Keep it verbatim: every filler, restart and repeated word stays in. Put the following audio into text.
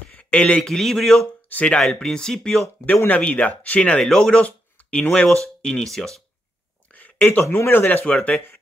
El equilibrio será el principio de una vida llena de logros y nuevos inicios. Estos números de la suerte.